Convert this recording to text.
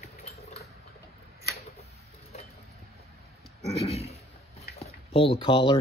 Pull the collar.